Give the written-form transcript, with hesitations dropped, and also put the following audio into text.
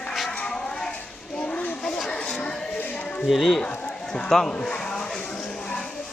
เยลลี่ปะเนี่ย เยลลี่ถูกต้อง